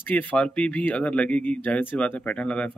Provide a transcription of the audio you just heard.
इसकी FRP भी अगर लगेगी, जाहिर सी बात है पैटर्न लगा।